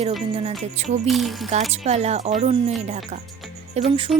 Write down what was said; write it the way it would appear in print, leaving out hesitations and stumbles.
রবীন্দ্রনাথের ছবি, গাছপালা, অরণ্যে ঢাকা এবং।